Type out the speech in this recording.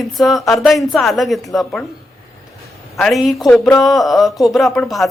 अर्धा इंच आलं घेतलं आपण आणि खोबरं आपण.